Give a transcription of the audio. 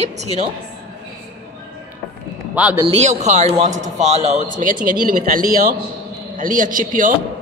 You know? Wow, the Leo card wanted to fall out. So I'm getting you're dealing with a Leo. A Leo chip you.